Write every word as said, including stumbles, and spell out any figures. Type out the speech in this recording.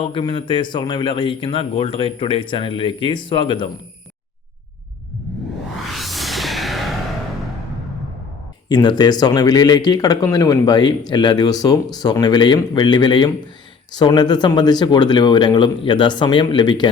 എല്ലാവർക്കും ഇന്നത്തെ സ്വർണ്ണവില അറിയിക്കുന്ന gold rate today ചാനലിലേക്ക് സ്വാഗതം. ഇന്നത്തെ സ്വർണ്ണവിലയിലേക്ക് കടക്കുന്നതിന് മുൻപായി എല്ലാ ദിവസവും സ്വർണ്ണവിലയും വെള്ളിവിലയും സ്വർണത്തെ സംബന്ധിച്ച് കൂടുതൽ വിവരങ്ങളും യഥാസമയം ലഭിക്കാൻ.